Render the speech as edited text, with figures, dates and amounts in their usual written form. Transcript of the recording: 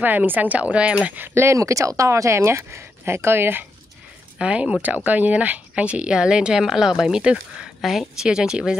Về mình sang chậu cho em này, lên một cái chậu to cho em nhé. Đấy, cây đây. Đấy, một chậu cây như thế này. Anh chị lên cho em mã L74. Đấy, chia cho anh chị với.